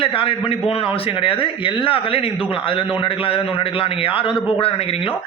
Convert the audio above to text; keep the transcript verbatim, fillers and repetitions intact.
Target பண்ணி போகணும்னு அவசியம் கிடையாது. எல்லா கல்லையும் நீங்கள் தூக்கலாம். அதுலேருந்து ஒன்று எடுக்கலாம், அதுலேருந்து ஒன்று எடுக்கலாம். நீங்கள் யார் வந்து போகக்கூடாதுன்னு நினைக்கிறீங்களோ.